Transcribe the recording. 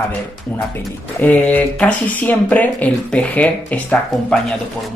A ver una película. Casi siempre el PG está acompañado por un